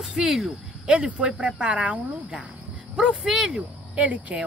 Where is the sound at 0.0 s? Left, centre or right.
Centre.